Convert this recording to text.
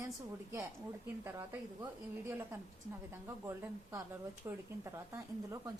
Onions ఉడికిన తర్వాత ఇదిగో ఈ వీడియోలో కనిపించిన విధంగా గోల్డెన్ కలర్ వచ్చి ఉడికిన తర్వాత ఇందులో కొంచెం.